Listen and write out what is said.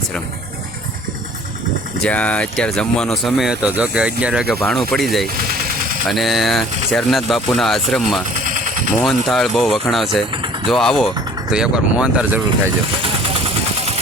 આશ્રમ, જ્યાં અત્યારે જમવાનો સમય હતો. જો કે 11 વાગે ભાણું પડી જાય. અને શેરનાથ બાપુના આશ્રમમાં મોહનથાળ બહુ વખણાવશે. જો આવો તો એકવાર મોહનથાળ જરૂર ખાઈજો.